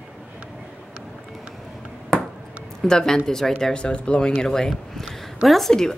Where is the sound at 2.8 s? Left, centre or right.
Centre.